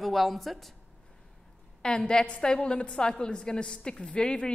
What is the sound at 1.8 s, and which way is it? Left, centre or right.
A woman's voice, left.